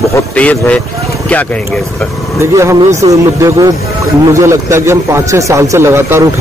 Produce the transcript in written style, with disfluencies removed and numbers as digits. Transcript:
बहुत तेज है, क्या कहेंगे इस पर? देखिए, हम इस मुद्दे को मुझे लगता है कि हम 5-6 साल से लगातार उठा।